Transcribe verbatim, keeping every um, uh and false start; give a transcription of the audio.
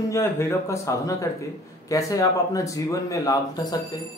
मृत्युंजय भैरव का साधना करके कैसे आप अपना जीवन में लाभ उठा सकते हैं।